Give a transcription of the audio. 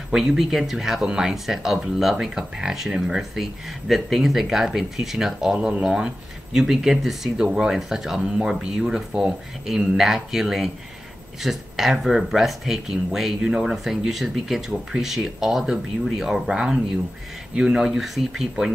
When you begin to have a mindset of love and compassion and mercy, the things that God has been teaching us all along, you begin to see the world in such a more beautiful, immaculate, just ever breathtaking way. You know what I'm saying? You just begin to appreciate all the beauty around you. You know, you see people and